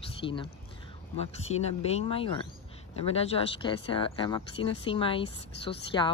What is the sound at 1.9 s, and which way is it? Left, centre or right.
Speech, centre.